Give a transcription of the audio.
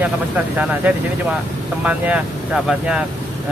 Kapasitas di sana. Saya di sini cuma temannya, sahabatnya.